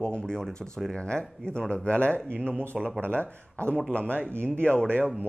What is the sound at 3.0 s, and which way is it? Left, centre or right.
Speech, right.